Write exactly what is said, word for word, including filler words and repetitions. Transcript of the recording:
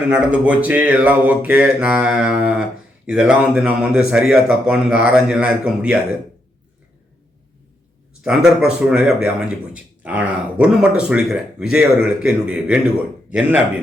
நடந்து போச்சு, எல்லாம் ஓகே. நான் இதெல்லாம் வந்து நம்ம வந்து சரியாக தப்பானுங்க ஆராய்ஞ்செல்லாம் இருக்க முடியாது. சந்தர்ப்ப சூழ்நிலை அப்படி அமைஞ்சு போச்சு. ஆனால் ஒன்று மட்டும் சொல்லிக்கிறேன், விஜய் அவர்களுக்கு என்னுடைய வேண்டுகோள் என்ன அப்படின்னு.